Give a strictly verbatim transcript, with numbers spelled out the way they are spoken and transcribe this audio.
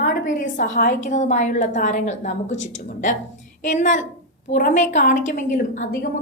പേരെ സഹായിക്കുന്നതുമായുള്ള താരങ്ങൾ നമുക്ക് ചുറ്റുമുണ്ട്. എന്നാൽ പുറമേ കാണിക്കുമെങ്കിലും അധികമൊന്നും.